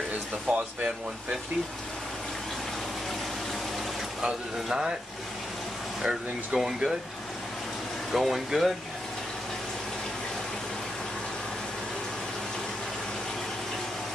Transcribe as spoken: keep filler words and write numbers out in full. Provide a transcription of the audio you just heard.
Is the Phosban one fifty. Other than that, everything's going good. Going good.